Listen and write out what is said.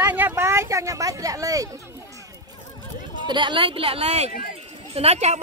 ញ៉ាំបាយចង់ញ៉ាំបាយធ្លាក់លេខធ្លាក់លេខធ្លាក់លេខសំណាចៅ។